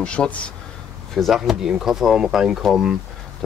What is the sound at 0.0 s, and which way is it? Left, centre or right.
Speech, centre.